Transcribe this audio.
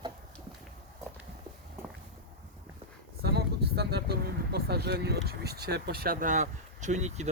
Samochód w standardowym wyposażeniu oczywiście posiada czujniki do